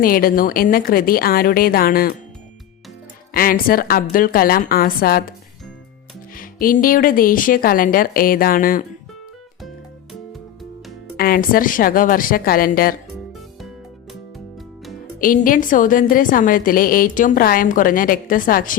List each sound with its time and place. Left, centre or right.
0.0 s a woman's voice: left
3.3 s a woman's voice: left
6.3 s a woman's voice: left
11.2 s a woman's voice: left
15.2 s a woman's voice: left